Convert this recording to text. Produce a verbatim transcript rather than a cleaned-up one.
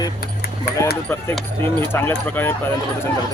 बघायला गेलं तर प्रत्येक टीम ही चांगल्याच प्रकारे त्यांचं प्रदर्शन करते.